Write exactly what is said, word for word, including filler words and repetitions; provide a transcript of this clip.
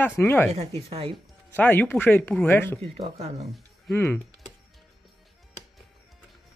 Assim, olha. Esse aqui saiu. Saiu, puxa ele, puxa o resto. Não quis tocar, não. Hum.